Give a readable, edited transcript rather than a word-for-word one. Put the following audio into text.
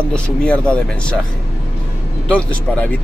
Su mierda de mensaje. Entonces, para evitar